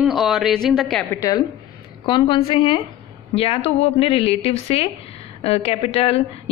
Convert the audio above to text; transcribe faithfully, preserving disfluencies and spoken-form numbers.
और raising the capital कौन कौन से हैं? या तो वो अपने रिलेटिव से कैपिटल।